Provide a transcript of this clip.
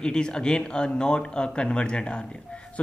It is again not a convergent are there. So.